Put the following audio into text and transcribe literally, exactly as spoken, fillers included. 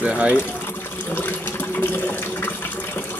Say hi.